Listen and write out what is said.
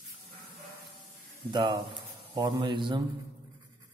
The formalism.